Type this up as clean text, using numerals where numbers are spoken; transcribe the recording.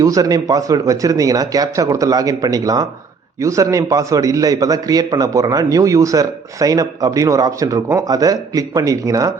User name password வச்சுருந்தீங்கன்னா captcha கொடுத்து login பண்ணிக்கலாம். User name password இல்லை, இப்போ தான் கிரியேட் பண்ண போகிறேன்னா new user sign up அப்படின்னு ஒரு ஆப்ஷன் இருக்கும். அதை கிளிக் பண்ணிட்டீங்கன்னா.